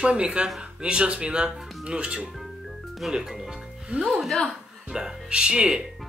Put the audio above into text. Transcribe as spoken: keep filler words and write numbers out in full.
Mamica, nici Jasmina nu știu. Nu le cunosc. Nu, da. Da. Și